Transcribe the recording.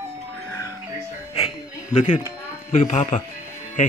Hey, look at Papa. Hey.